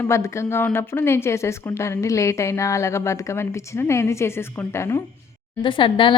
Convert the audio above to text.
బద్ధకంగా ఉన్నప్పుడు నేను చేసేసుకుంటానండి. లేట్ అయినా అలాగా బద్ధకం అనిపించినా నేనే చేసేసుకుంటాను. అంత సర్దాల.